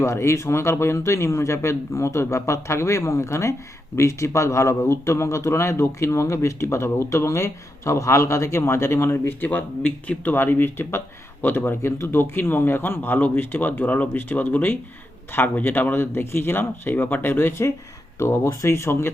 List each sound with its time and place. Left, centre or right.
0.0 s a man's voice: left
9.5 s speech: centre
10.3 s speech: left